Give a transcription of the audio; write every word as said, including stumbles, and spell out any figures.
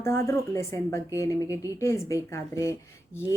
ಯಾವುದಾದ್ರೂ ಲೆಸನ್ ಬಗ್ಗೆ ನಿಮಗೆ ಡೀಟೇಲ್ಸ್ ಬೇಕಾದರೆ.